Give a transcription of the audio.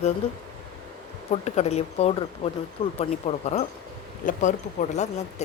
இது வந்து பொட்டுக்கடலை பவுட்ரு கொஞ்சம் தூள் பண்ணி போட போகிறோம். இல்லை பருப்பு போடலாம், அதெல்லாம்.